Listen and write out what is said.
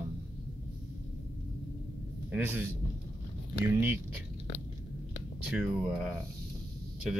And this is unique to